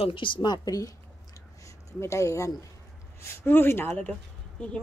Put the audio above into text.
ต้นคริสต์มาสพอดี ไม่ได้นั่น อุ้ย หนาวแล้วเด้อ นี่หิม